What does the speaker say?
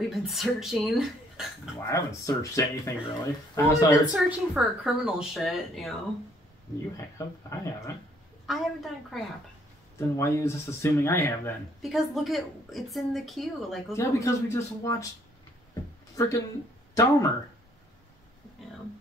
We've been searching. Well, I haven't searched anything really. Well, we've been searching for criminal shit, you know. You have. I haven't. I haven't done crap. Then why is this assuming I have then? Because look at, it's in the queue. Like, look. Yeah, because we just watched freaking Dahmer. Yeah.